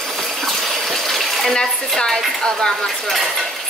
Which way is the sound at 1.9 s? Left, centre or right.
Centre.